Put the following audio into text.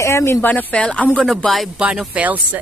I am in Banafel. I'm gonna buy Banafel's